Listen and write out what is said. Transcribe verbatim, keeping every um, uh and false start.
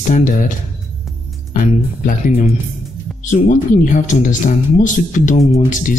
Standard and platinum. So one thing you have to understand, most people don't want this.